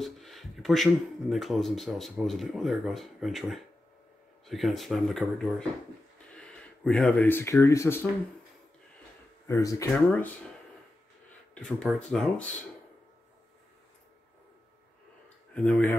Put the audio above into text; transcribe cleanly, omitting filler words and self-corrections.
You push them and they close themselves, supposedly. Oh, there it goes, eventually. So you can't slam the cupboard doors. We have a security system. There's the cameras, different parts of the house. And then we have